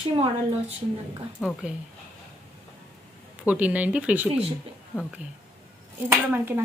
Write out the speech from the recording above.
ఈ మోడల్లో వచ్చింది అక్క. Okay, 1490 free shipping. Okay. ఇది కూడా మనకి.